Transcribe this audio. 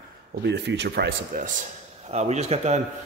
will be the future price of this. We just got done.